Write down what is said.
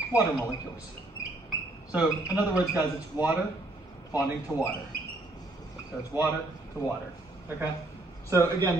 Water molecules. So in other words, guys, it's water bonding to water. So it's water to water, okay? So again,